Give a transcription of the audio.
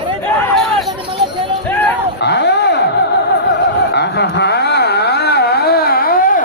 ఆహాహా.